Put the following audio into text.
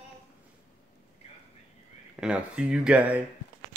And I'll see you guys.